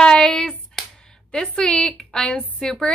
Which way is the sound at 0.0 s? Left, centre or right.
Centre.